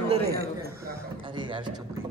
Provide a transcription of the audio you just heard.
अरे यार, चुप।